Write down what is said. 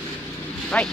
Right.